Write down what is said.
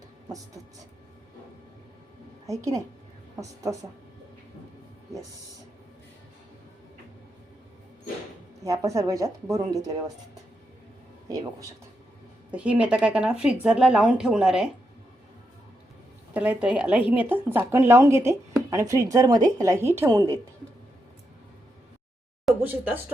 मस्तच आहे की नाही? मस्त असं. येस, हे आपण सर्व ह्याच्यात भरून घेतलं व्यवस्थित. हे बघू शकता. तर ही मी आता काय करणार, फ्रीजरला लावून ठेवणार आहे. त्याला इथं याला ही मी आता झाकण लावून घेते आणि फ्रीजरमध्ये याला ही ठेवून देते. बघू शकता.